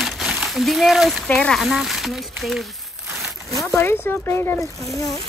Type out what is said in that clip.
Dinero es pera, anak. No stairs. No, por eso pera en español.